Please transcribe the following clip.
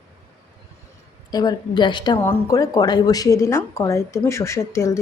এবার গ্যাসটা অন করে কড়াই বসিয়ে দিলাম। কড়াইতে আমি সর্ষের তেল।